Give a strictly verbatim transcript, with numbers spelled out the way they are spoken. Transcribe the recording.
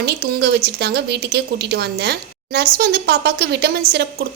பண்ணி தூங்க வச்சுட்டு தாங்க வீட்டுக்கே கூட்டிகிட்டு வந்தேன். நர்ஸ் வந்து பாப்பாவுக்கு விட்டமின் சிரப் கொடுக்க.